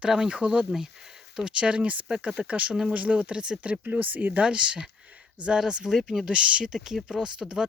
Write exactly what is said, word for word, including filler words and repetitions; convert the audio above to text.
Травень холодний, то в червні спека така, що неможливо, тридцять три плюс і далі. Зараз в липні дощі такі просто два.